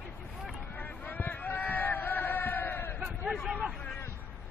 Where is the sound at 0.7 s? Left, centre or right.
Left.